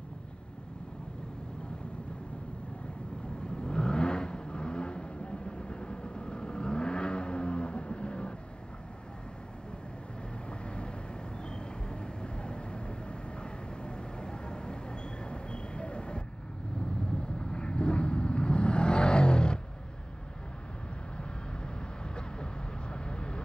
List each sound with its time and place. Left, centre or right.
3.4 s vehicle: left
10.6 s vehicle: left
17.4 s vehicle: left
21.2 s vehicle: left